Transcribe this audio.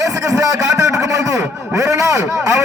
இயேசு கிறிஸ்துவாக காத்துக்கிட்டு இருக்கும்போது ஒரு நாள் அவர்.